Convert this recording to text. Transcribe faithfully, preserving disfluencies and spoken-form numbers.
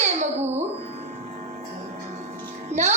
ಮಗು.